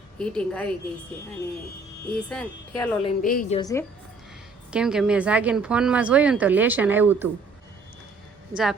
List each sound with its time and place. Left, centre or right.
0.2 s speech: centre
2.0 s speech: centre
3.0 s speech: left
3.6 s a woman's voice: centre
4.7 s speech: centre